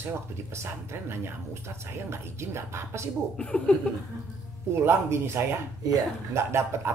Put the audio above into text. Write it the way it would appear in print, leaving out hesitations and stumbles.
Saya waktu di pesantren nanya sama ustadz saya nggak izin nggak apa-apa sih, Bu. Pulang bini saya nggak dapat.